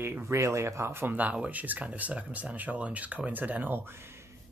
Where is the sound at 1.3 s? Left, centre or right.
Right.